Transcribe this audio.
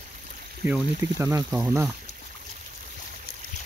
よう似てきたな、顔な。